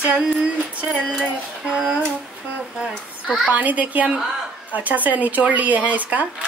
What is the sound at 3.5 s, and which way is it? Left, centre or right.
Speech, right.